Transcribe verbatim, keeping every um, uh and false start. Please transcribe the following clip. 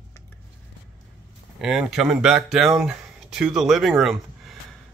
And coming back down to the living room.